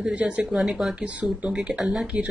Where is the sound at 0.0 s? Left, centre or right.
Centre.